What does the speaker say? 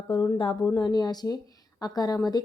करून दाबून आणि असे आकारामध्ये.